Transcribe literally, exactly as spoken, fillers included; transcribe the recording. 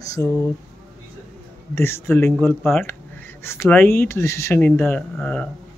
So this is the lingual part, slight recession in the uh,